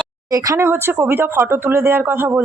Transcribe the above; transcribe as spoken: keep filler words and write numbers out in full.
এখানে হচ্ছে কবিতা ফটো তুলে দেওয়ার কথা বল।